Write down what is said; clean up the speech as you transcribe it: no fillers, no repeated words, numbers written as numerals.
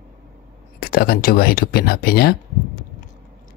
Kita akan coba hidupin HP-nya.